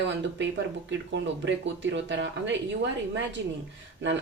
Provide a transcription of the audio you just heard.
ಒಂದು paper book ಇಟ್ಕೊಂಡು ಒಬ್ಬರೇ ಕೂತಿರೋ ಥರ. ಅಂದರೆ you are imagining. ನಾನು.